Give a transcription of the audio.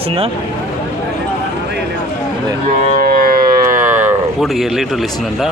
ఇస్తుందా? అదే పూటకి 7 లీటర్లు ఇస్తుందంట.